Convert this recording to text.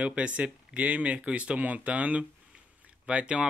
Meu PC gamer que eu estou montando vai ter uma